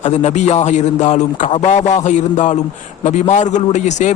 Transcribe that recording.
அது நபியாக இருந்தாலும் கஅபாவாக இருந்தாலும் நபிமார்களுடைய சேவை.